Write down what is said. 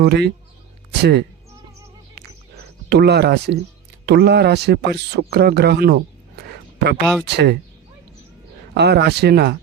જરૂરી છે. તુલા રાશિ. તુલા રાશિ પર શુક્ર ગ્રહનો પ્રભાવ છે. આ રાશિના